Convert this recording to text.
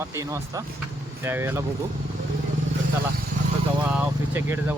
3 वाजता, त्यावेळेला बघू. तर चला, आता जवळ ऑफिसच्या गेट जवळ.